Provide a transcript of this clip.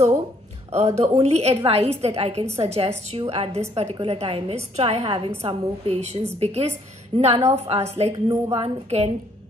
So the only advice that I can suggest you at this particular time is try having some more patience, because none of us, like no one can